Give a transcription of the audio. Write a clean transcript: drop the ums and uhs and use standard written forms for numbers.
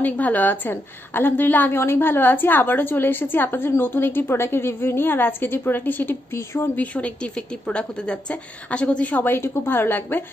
অনেক ভালো আছেন। আলহামদুলিল্লাহ আমি অনেক ভালো আছি। আবারও চলে এসেছি আপনাদের নতুন একটি প্রোডাক্টের রিভিউ নিয়ে। আর আজকে যে প্রোডাক্টটি সেটি ভীষণ ভীষণ একটি ইফেক্টিভ প্রোডাক্ট হতে যাচ্ছে। আশা করছি সবাই এটি খুব ভালো লাগবে।